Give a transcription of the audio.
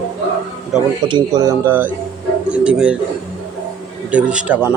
Double coating করে আমরা ডিমের ডেভিলসটা বানাবো।